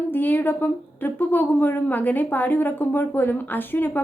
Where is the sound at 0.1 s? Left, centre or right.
Left.